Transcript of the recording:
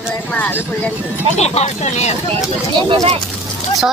એકમાં વિપુલ જયંતિ.